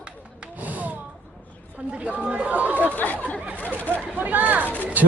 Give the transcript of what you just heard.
산들이가.